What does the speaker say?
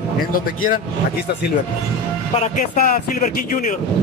En donde quieran, aquí está Silver. ¿Para qué está Silver King Jr.?